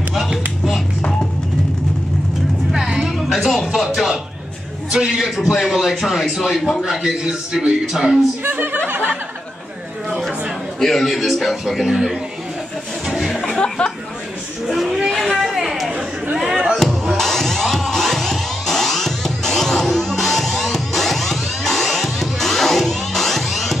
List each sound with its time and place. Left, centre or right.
0.1 s a sound: centre
2.7 s music: centre
4.9 s speech: centre
8.5 s speech: right
10.0 s a sound: centre
10.8 s a man's voice: centre
13.0 s a sound: centre
13.3 s music: centre
13.6 s a sound: centre
14.7 s a man's voice: centre
15.0 s speech: centre
15.4 s chatter: centre
16.7 s music: centre